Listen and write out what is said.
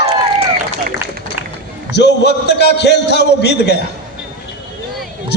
जो वक्त का खेल था वो बीत गया.